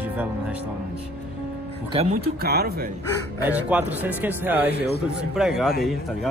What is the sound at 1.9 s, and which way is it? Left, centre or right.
Speech, centre.